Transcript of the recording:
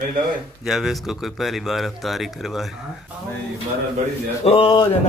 जब इसको कोई पहली बार अफ्तारी करवाए। नहीं, बड़ी। ओ।